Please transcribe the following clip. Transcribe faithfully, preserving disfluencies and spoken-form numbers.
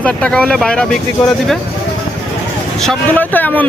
হাজার টাকা হলে বাইরা বিক্রি করে দিবে। সবগুলোই তো এমন।